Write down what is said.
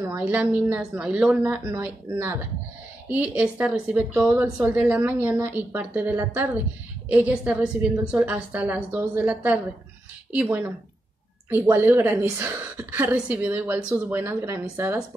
No hay láminas, no hay lona, no hay nada. Y esta recibe todo el sol de la mañana y parte de la tarde. Ella está recibiendo el sol hasta las 2 de la tarde. Y bueno, igual el granizo ha recibido igual sus buenas granizadas.